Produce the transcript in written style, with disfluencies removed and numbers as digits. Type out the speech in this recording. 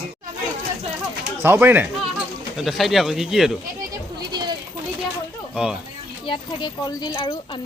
চাব পাৰি নাই? দেখাই দিয়া আকৌ, কি কি এইটো? এইটো এতিয়া খুলি দিয়া হ'লতো। ইয়াত থাকে কলডিল আৰু।